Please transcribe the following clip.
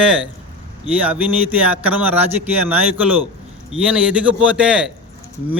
ఈ అవినీతి అక్రమ రాజకీయ నాయకులు ఈయన ఎదిగిపోతే.